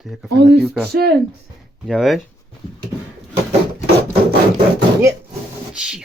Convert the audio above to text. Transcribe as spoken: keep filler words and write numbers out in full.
Ty, jaka fajna Ale piłka. sprzęt! Widziałeś? Nie!